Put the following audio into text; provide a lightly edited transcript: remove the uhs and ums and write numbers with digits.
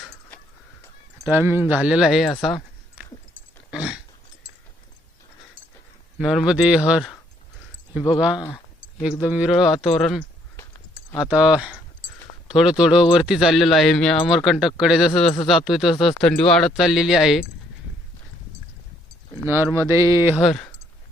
Timing झालेला आहे असा. नर्मदे हर. हे बघा, एकदम विरळ वातावरण. आता थोडं थोडं वरती चाललेलं आहे. मी अमरकंटककडे जसं जसं जातोय तसं तसं थंडी वाढत चाललेली आहे. नर्मदे हर.